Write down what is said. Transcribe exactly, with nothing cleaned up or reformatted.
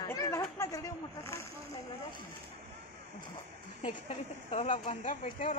इतना हटना जल्दी वो मोटरसाइकिल थोड़ा बंदरा बैठे।